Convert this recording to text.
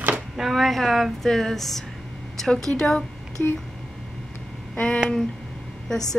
Now I have this Tokidoki, and this